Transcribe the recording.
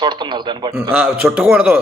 చుడుతున్నారు దాన్ని బట్టి. చుట్టకూడదు.